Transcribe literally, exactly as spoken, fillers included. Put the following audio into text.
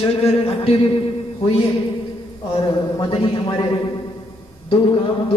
चढ़कर एक्टिव होइए। और मदनी हमारे दो काम दो।